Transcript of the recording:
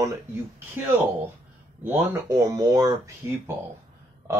You kill one or more people.